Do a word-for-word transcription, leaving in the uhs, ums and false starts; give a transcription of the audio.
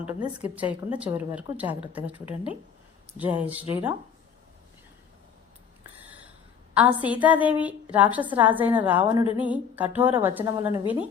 ఉంటుంది. స్కిప్ చేయకుండా చివరి వరకు జాగ్రత్తగా చూడండి. జై శ్రీరామ్. ఆ సీతాదేవి రాక్షస రాజైన రావణుడిని కఠోర వచనములను విని.